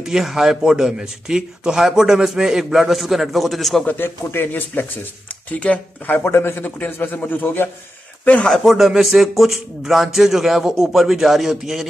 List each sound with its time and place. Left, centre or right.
0.0 s a man's voice: centre
3.8 s speech: left
6.2 s speech: left
6.6 s speech: left
8.5 s speech: centre